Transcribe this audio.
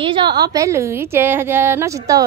Ib zaug ob peb lwm ces hais tias noj tsis tau.